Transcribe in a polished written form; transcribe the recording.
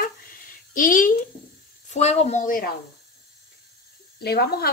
Y fuego moderado. Le vamos a